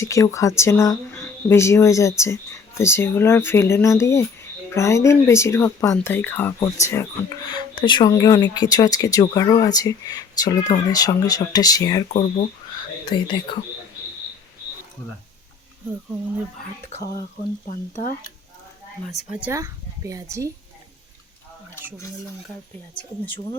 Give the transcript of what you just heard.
কেউ খাচ্ছে না, বেশি হয়ে যাচ্ছে, তো সেগুলো আর ফেলে না দিয়ে প্রায় দিন বেশিরভাগ পান্তাই খাওয়া পড়ছে এখন। তো সঙ্গে অনেক কিছু আজকে জোগাড়ও আছে, চলো তোমাদের সঙ্গে সবটা শেয়ার করব। তো এই দেখো, দেখো আমাদের ভাত খাওয়া এখন পান্তা, মাছ ভাজা, পেঁয়াজি আর শুকনো লঙ্কার পেঁয়াজ, শুকনো।